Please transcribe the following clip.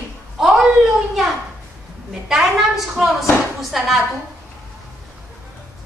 Όλο νιάτα. Μετά 1,5 χρόνο συνεχούς θανάτου,